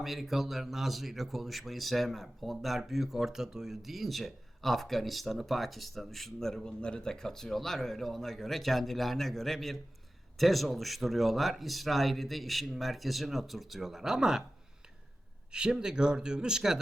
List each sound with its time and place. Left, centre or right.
0.0 s a man's voice: centre
15.5 s speech: centre